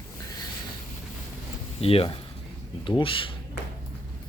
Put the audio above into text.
Є душ.